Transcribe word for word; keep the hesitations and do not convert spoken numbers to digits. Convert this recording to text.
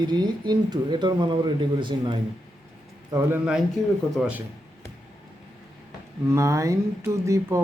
Into এটার মান আমরা রেডি করেছি নাইন। তাহলে নাইন কিউবে কত আসে? Nine to the power.